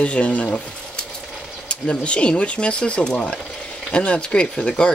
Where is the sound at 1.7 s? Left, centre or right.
Left.